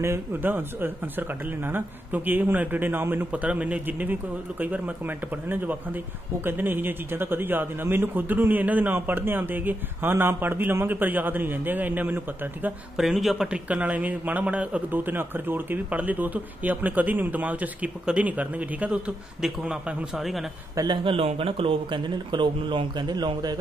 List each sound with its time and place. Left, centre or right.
0.0 s speech: right
3.3 s speech: centre
12.9 s speech: centre
13.7 s speech: right
20.2 s a man's voice: centre
20.7 s speech: right
22.3 s a man's voice: right